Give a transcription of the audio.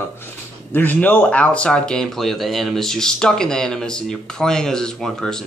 There's no outside gameplay of the Animus. You're stuck in the Animus and you're playing as this one person.